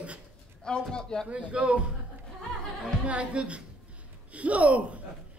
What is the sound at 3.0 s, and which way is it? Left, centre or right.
A man's voice, right.